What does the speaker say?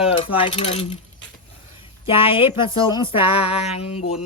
ซอยเพิ่น ใจประสงค์สร้างบุญ